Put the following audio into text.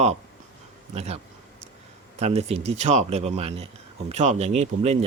อบ นะครับ ทำในสิ่งที่ชอบอะไรประมาณนี้ผมชอบอย่างนี้ผมเล่น